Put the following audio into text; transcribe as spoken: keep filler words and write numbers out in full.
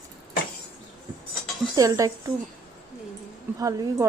তেলটা একটু ভালোই গরম।